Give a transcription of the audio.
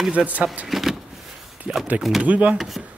Eingesetzt habt, die Abdeckung drüber.